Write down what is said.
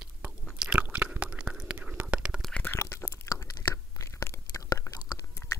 Bon, alors, je pense pas qu'elle va durer très longtemps. Comme je sais que vous voulez que je fasse des vidéos un peu plus longues.